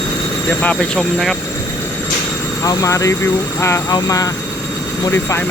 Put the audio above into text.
เดี๋ยวพาไปชมนะครับ เอามารีวิวเอามา modify.